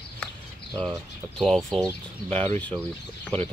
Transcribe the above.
A 12-volt battery, so we put it